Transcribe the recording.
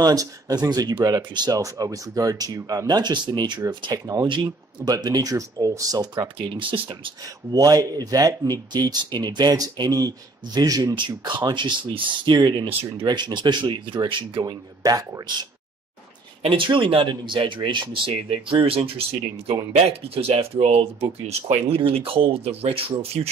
And things that you brought up yourself with regard to not just the nature of technology, but the nature of all self-propagating systems. Why that negates in advance any vision to consciously steer it in a certain direction, especially the direction going backwards. And it's really not an exaggeration to say that Greer is interested in going back because, after all, the book is quite literally called The Retrofuture.